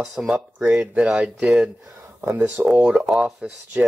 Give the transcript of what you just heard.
Awesome upgrade that I did on this old OfficeJet